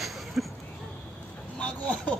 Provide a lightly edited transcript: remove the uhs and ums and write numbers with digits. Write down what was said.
মাগো।